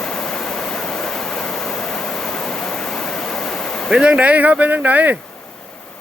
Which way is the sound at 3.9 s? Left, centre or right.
Centre.